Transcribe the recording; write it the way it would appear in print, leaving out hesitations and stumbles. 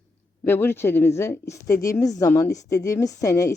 Ve bu ritüelimizi istediğimiz zaman, istediğimiz sene,